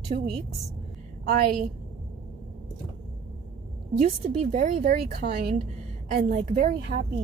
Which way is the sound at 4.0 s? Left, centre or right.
Right.